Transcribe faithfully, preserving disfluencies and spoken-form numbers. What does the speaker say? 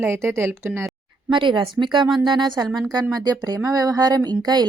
అయితే తెలుపుతున్నారు. మరి రష్మిక మందాన, సల్మాన్ ఖాన్ మధ్య ప్రేమ వ్యవహారం ఇంకా.